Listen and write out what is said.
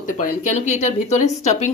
পারেন, কেন কি এটার ভিতরে স্টাফিং।